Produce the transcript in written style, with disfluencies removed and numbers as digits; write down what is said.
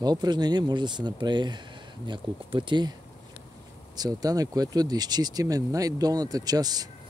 Това упражнение може да се направи няколко пъти, целта на което е да изчистиме най-долната част.